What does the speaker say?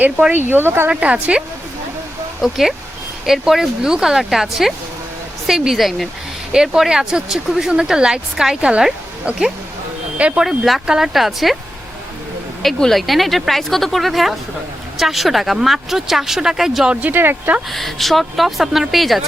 এরপরে ইয়েলো কালারটা আছে, ওকে। এরপরে ব্লু কালারটা আছে সেম ডিজাইনের। এরপরে আছে হচ্ছে খুবই সুন্দর একটা light sky colour, ওকে। এরপরে ব্ল্যাক কালারটা আছে। এগুলোই তাই না? এটার প্রাইস কত পড়বে ভাইয়া? 400 টাকা। মাত্র 400 টাকায় জর্জেটের একটা শর্ট টপস আপনারা পেয়ে যাচ্ছেন।